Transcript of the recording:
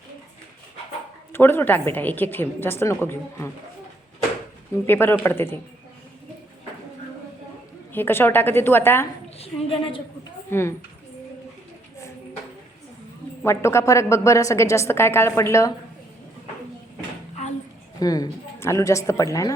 थोडं थोडं टाक बेटा, एक एक थेंब, जास्त नको घेऊ. हां, पेपरवर पडते ते. हे कशावर टाकते तू आता? शेंगदाण्याचं कूट. वाटतो का फरक? बघ बरं, सगळ्यात जास्त काय काळं पडलं? आलू. आलू जास्त पडला आहे ना.